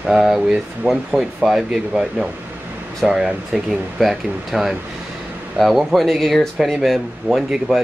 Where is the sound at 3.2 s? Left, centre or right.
Centre.